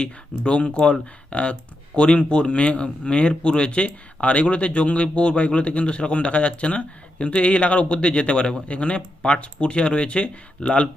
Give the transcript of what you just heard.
ডোমকল, করিমপুর, মেহেরপুর রয়েছে। আর এগুলোতে জঙ্গিপুর বা এগুলোতে কিন্তু সেরকম দেখা যাচ্ছে না, কিন্তু এই এলাকার উপর দিয়ে যেতে পারে। এখানে পাটপুঠিয়া রয়েছে, লাল।